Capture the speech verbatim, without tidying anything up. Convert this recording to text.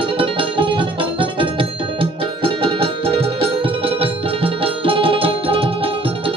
(no speech)